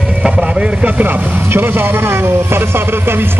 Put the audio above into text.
A právě Jirka Knap. V čele závodu 50 výsledek.